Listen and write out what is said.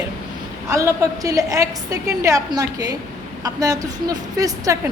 আল্লাহ পাক চাইলে এক সেকেন্ডে আপনাকে আপনার এত সুন্দর ফেসটাকে।